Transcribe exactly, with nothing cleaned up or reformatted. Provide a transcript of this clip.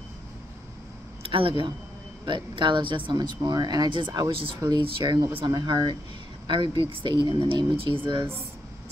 I love y'all, but God loves us so much more. And I just, I was just really sharing what was on my heart. I rebuke Satan in the name of Jesus.